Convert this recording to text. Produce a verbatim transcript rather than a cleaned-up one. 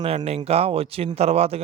ఉన్నాయండి. ఇంకా వచ్చిన తర్వాత.